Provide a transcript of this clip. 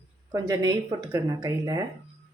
கொஞ்சம் நெய் போட்டுக்கோங்க கையில்.